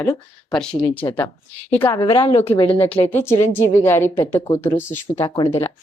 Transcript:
పరిశీలించేద్దాం. ఇక ఆ వివరాల్లోకి వెళ్ళినట్లయితే చిరంజీవి గారి పెద్ద కూతురు సుష్మిత కొణిదెల.